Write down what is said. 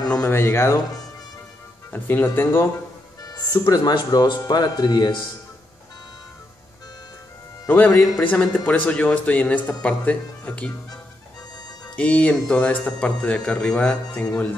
No me había llegado. Al fin lo tengo. Super Smash Bros. Para 3DS. Lo voy a abrir, precisamente por eso yo estoy en esta parte aquí. Y en toda esta parte de acá arriba tengo el